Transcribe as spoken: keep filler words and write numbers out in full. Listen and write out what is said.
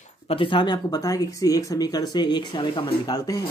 प्रतिस्थापन में आपको पता है कि किसी एक समीकरण से एक से आगे का मान निकालते हैं।